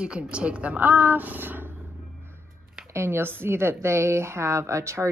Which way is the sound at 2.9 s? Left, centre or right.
Right.